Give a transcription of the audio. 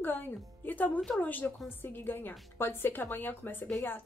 Ganho. E tá muito longe de eu conseguir ganhar. Pode ser que amanhã comece a ganhar.